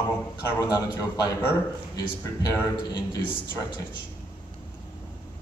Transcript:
Carbon nanotube fiber is prepared in this strategy.